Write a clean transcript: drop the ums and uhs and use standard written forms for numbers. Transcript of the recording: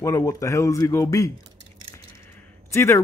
Wonder what the hell is it gonna be? It's either